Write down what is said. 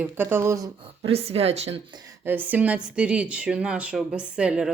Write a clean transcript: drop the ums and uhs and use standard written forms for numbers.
Каталог присвячен 17-річчю нашого бестселера.